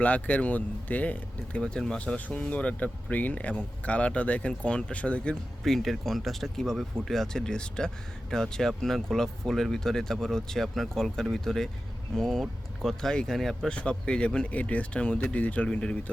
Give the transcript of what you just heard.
ব্ল্যাকের মধ্যে দেখতে পাচ্ছেন মাশাআল্লাহ সুন্দর একটা প্রিন্ট এবং কালারটা দেখেন, কন্ট্রাস্টটা দেখেন, প্রিন্টের কন্ট্রাস্টটা কীভাবে ফুটে আছে ড্রেসটা। এটা হচ্ছে আপনার গোলাপ ফুলের ভিতরে, তারপর হচ্ছে আপনার কলকার ভিতরে। মোট কথা এখানে আপনার সব পেয়ে যাবেন এই ড্রেসটার মধ্যে ডিজিটাল প্রিন্টের ভিতরে।